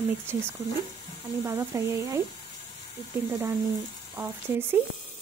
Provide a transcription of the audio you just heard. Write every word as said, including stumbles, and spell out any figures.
Mix చేసుకోండి. అన్నీ బాగా ఫ్రై అయ్యాయి. ఇప్పుడు ఇంకా దాన్ని ఆఫ్ చేసి.